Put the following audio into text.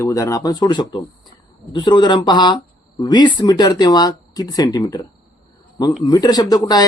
उदाहरण आपण सोडू शकतो. दुसरं उदाहरण पहा, 20 मीटर तेव्हा किती सेंटीमीटर? मग मीटर शब्द कुठं आहे?